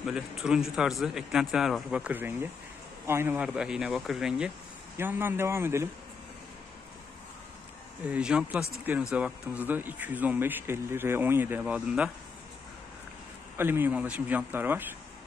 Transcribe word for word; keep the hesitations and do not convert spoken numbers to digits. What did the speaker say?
Böyle turuncu tarzı eklentiler var, bakır rengi. Aynalar da yine bakır rengi. Yandan devam edelim. E, jant lastiklerimize baktığımızda iki yüz on beş elli R on yedi ebadında alüminyum alaşım jantlar var.